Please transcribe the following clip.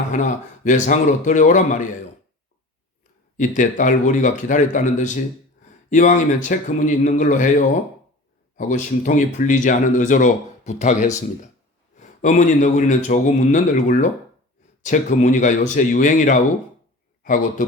하나 외상으로 들여오란 말이에요. 이때 딸 월이가 기다렸다는 듯이 이왕이면 체크무늬 있는 걸로 해요 하고 심통이 풀리지 않은 어조로 부탁했습니다. 어머니 너구리는 조금 웃는 얼굴로 체크 무늬가 요새 유행이라우 하고.